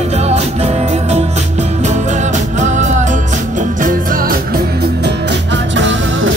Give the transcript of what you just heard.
Who am I to disagree? I travel.